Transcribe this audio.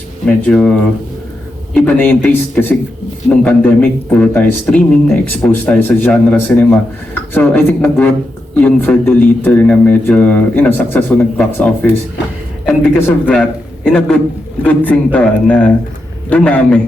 Medyo iba na yung taste kasi nung pandemic, puro tayo streaming, na-expose tayo sa genre cinema. So I think nag-work yun for Deleter na medyo successful nag-box office. And because of that, in a good thing to na dumami.